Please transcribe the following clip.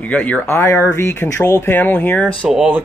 You got your IRV control panel here, so all the